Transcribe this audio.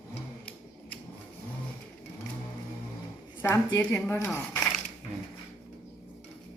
37เห็นบ่เถาะ อืม